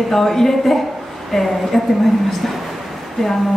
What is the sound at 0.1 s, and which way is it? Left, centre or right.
A woman's voice, centre.